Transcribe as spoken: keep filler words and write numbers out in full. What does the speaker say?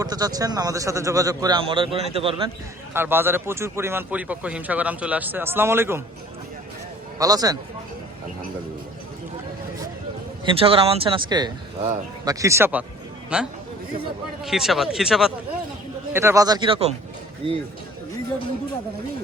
করতে চাচ্ছেন, আমাদের সাথে যোগাযোগ করে আম অর্ডার করে নিতে পারবেন। আর বাজারে প্রচুর পরিমাণ পরিপক্ক হিমসাগর আম চলে আসছে। আসসালামু আলাইকুম, ভালো আছেন? আলহামদুলিল্লাহ। হিমসাগর আম আনছেন আজকে? হ্যাঁ। বা ক্ষীরসাপাত না? ক্ষীরসাপাত, ক্ষীরসাপাত। এটার বাজার কিরকম? কি?